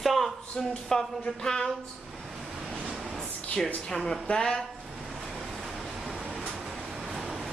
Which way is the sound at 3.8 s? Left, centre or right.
Centre.